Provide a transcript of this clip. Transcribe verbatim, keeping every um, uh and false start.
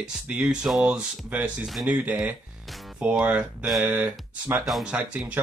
It's the Usos versus the New Day for the SmackDown Tag Team Championship.